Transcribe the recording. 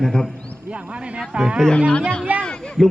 นะครับ แต่ก็ยัง ลุง